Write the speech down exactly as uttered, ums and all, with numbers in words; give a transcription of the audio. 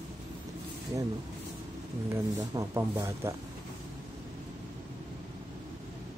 Ayan, oh. Ang ganda, mga pambata.